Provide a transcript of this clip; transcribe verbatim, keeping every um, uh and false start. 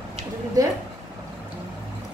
এটা দে।